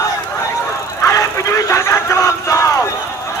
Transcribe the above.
আরে পৃথিবীর সরকার জবাব দাও।